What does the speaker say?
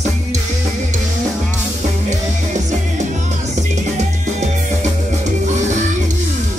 (no speech)